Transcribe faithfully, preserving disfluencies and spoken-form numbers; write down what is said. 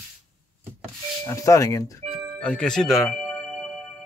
I'm starting it. As you can see, the